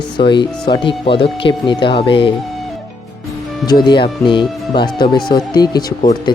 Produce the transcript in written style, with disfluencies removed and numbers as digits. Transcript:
অবশ্যই সঠিক পদক্ষেপ নিতে হবে। যদি আপনি বাস্তবে সত্যিই কিছু করতে।